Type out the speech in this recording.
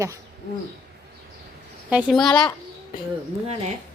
อืม ไปสิเมื่อแล้ว เออเมื่อแหละ